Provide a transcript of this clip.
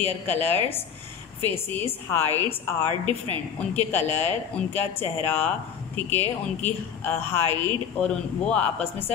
Their colours, faces, heights are different. उनके colour, उनका चेहरा, ठीक है, उनकी हाइट और वो आपस में सब।